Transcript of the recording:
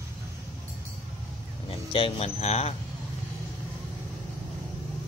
Nằm chơi mình hả?